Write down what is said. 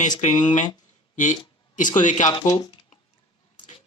Screening में ये इसको देख के आपको।